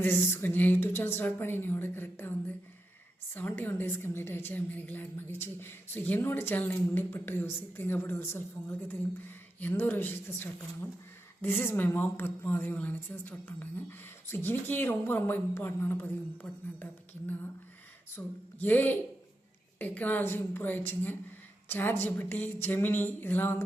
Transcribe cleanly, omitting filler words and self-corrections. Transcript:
This is கொஞ்சம் YouTube channel start பண்ணி என்னோட கரெக்டாக வந்து 71 டேஸ் கம்ப்ளீட் ஆயிடுச்சு. I'm very glad, மகிழ்ச்சி. ஸோ என்னோட சேனலை முன்னை பற்றி யோசி, think about your self. உங்களுக்கு தெரியும், எந்த ஒரு விஷயத்தை ஸ்டார்ட் பண்ணாலும் this is my mom Padmavathi, உங்களை நினச்சி தான் ஸ்டார்ட் பண்ணுறாங்க. ஸோ இன்றைக்கி ரொம்ப ரொம்ப இம்பார்ட்டண்டான பதிவு, இம்பார்ட்டண்டான டாபிக் என்னன்னா, so AI technology improve ஆயிடுச்சுங்க. சாட் ஜிபிடி, ஜெமினி இதெல்லாம் வந்து.